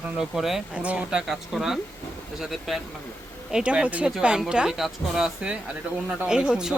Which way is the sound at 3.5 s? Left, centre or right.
Centre.